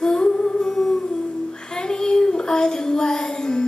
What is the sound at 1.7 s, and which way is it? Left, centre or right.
Child singing, centre.